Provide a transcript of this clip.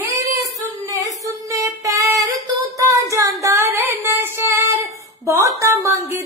میرے سنے سنے پیر، توں تاں جاندا رہنا شہر، بہتا منگ۔